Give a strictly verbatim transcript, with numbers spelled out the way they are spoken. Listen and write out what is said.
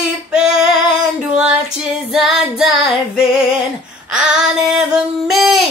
Deep end, watches I dive in. I never mean.